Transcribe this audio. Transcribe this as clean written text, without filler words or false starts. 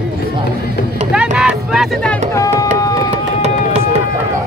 The next president.